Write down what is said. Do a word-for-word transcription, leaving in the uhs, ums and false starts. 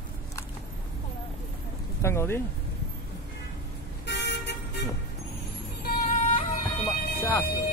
张高的。他妈吓死！